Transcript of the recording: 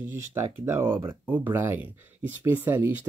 Destaque da obra, O'Brien, especialista.